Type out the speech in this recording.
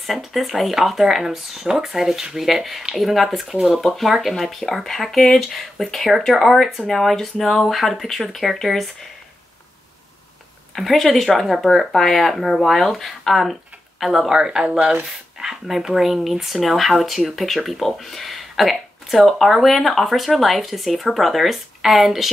Sent this by the author and I'm so excited to read it. I even got this cool little bookmark in my PR package with character art, so now I just know how to picture the characters. I'm pretty sure these drawings are by Murr Wild. I love art. I love, my brain needs to know how to picture people. Okay, so Arwen offers her life to save her brothers, and she